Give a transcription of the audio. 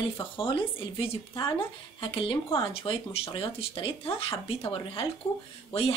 مختلفة خالص. الفيديو بتاعنا هكلمكم عن شوية مشتريات اشتريتها، حبيت اوريها لكم، وهي.